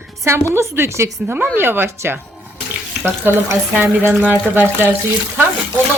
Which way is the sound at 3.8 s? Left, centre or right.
Right.